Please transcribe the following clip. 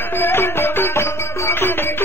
(no speech)